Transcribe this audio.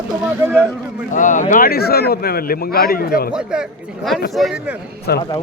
हा, गाडी सहन होत नाही म्हणले, मग गाडी घेऊन या मला. चला.